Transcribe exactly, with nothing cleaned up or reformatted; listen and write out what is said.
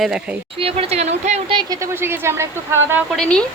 দেখাই। শুয়ে পড়েছে কেন? উঠে উঠে খেতে বসে গেছে। আমরা একটু খাওয়া দাওয়া করে নিই।